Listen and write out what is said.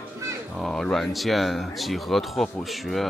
啊，软件、几何拓扑学。